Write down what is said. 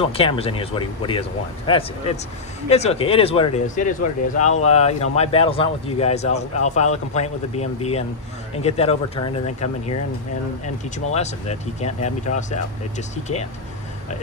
Want cameras in here is what he doesn't want. That's it. It's okay. It is what it is. It is what it is. I'll you know, my battle's not with you guys. I'll file a complaint with the BMV and get that overturned, and then come in here and teach him a lesson that he can't have me tossed out. He can't.